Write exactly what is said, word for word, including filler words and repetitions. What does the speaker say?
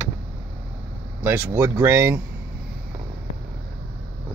Nice wood grain.